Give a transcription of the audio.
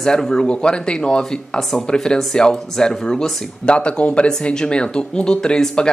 0,49, ação preferencial 0,5. Data com para esse rendimento 1 do 3, pagamento.